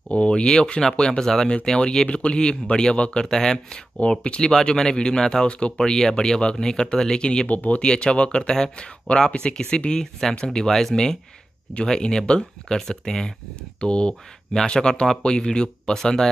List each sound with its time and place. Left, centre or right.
0.1 s speech: left
7.4 s speech: left
7.8 s speech: left
13.7 s speech: left